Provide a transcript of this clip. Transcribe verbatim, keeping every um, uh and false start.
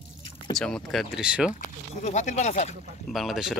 চমৎকার দৃশ্য বাংলাদেশের।